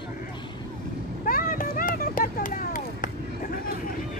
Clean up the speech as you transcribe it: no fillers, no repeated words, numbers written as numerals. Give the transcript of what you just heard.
¡Vamos, vamos, Cantolao!